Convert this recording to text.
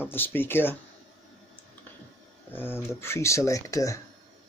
Of the speaker and the preselector.